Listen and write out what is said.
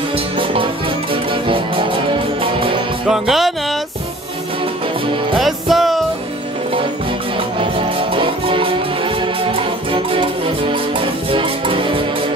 Con ganas. Eso.